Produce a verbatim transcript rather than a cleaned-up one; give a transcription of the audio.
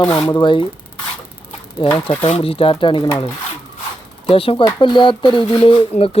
മുഹമ്മദ് ഭായി ഏ ചട്ടകം പിടിച്ച് ടാറ്റ കാണിക്കുന്ന ആൾ. അത്യാവശ്യം കുഴപ്പമില്ലാത്ത രീതിയിൽ നിങ്ങൾക്ക്.